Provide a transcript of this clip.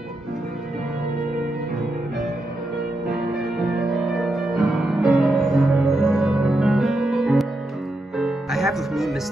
I have with me Mr.